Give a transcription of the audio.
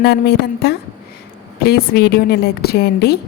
ఉన్నారు మీరంతా? ప్లీజ్ వీడియోని లైక్ చేయండి.